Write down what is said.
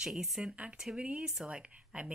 Adjacent activities. So like I